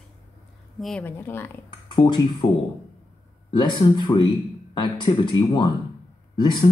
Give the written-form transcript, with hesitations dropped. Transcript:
Nghe và nhắc lại. 44. Lesson 3, Activity 1. Listen.